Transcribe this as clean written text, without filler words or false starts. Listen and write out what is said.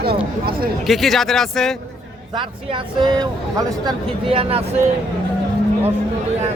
কি কি জাতের আছে? জার্সি আছে, হলস্টাইন ফিজিয়ান আছে, অস্ট্রেলিয়া।